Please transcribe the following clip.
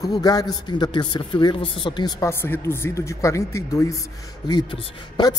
Lugares, tem da terceira fileira, você só tem espaço reduzido de 42 litros. Para